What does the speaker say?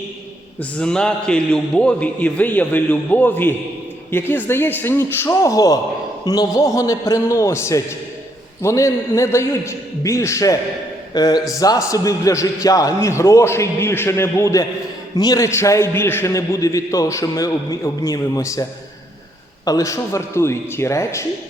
Знаки любові і вияви любові, які, здається, нічого нового не приносять. Вони не дають більше засобів для життя, ні грошей більше не буде, ні речей більше не буде від того, що ми обнімемося. Але що вартують ті речі?